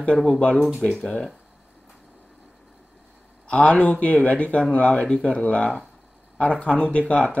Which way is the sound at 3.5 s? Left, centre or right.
Left.